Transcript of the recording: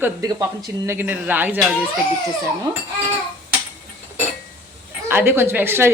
కొద్దిగా పాపం చిన్న గిన్నె రాగి జావ చేసి పెట్టించేసాను. అదే కొంచెం ఎక్స్ట్రా.